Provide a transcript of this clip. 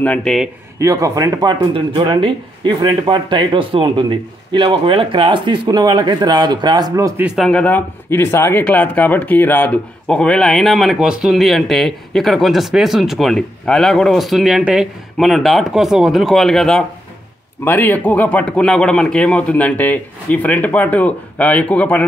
అంటే ఈ యొక్క ఫ్రంట్ పార్ట్ ఉంటుంది చూడండి, ఈ front part tight వస్తూ ఉంటుంది. ఇలా ఒకవేళ క్రాస్ తీసుకున్న వాళ్ళకైతే రాదు, క్రాస్ బ్లౌజ్ తీస్తాం కదా, ఇది సాగే క్లాత్ కాబట్టి రాదు. ఒకవేళ అయినా మనకు వస్తుంది అంటే ఇక్కడ కొంచెం స్పేస్ ఉంచుకోండి. అలా కూడా వస్తుంది అంటే మనం డాట్ కోసం వదులుకోవాలి కదా. మరీ ఎక్కువగా పట్టుకున్నా కూడా మనకి ఏమవుతుందంటే ఈ ఫ్రంట్ పార్ట్ ఎక్కువగా పడడం.